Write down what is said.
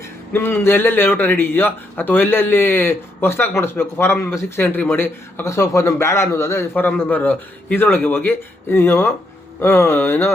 ನಿಮ್ದು ಎಲ್ಲೆಲ್ಲಿ voter ID ಇದೆಯೋ ಅಥವಾ ಎಲ್ಲೆಲ್ಲಿ ಹೊಸ್ದಾಗಿ ಮಾಡಿಸ್ಬೇಕು, form number 6 entry ಮಾಡಿ. ಅಕಸ್ಮಾತ್ ನಮ್ಗೆ ಬೇಡ ಅನ್ನೋದಾದರೆ ಫಾರಮ್ ನಂಬರ್ ಇದರೊಳಗೆ ಹೋಗಿ ನೀವು ಏನೋ.